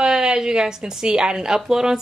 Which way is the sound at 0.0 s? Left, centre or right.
Right.